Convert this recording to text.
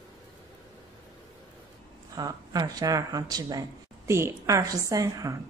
好，22行织完，第23行。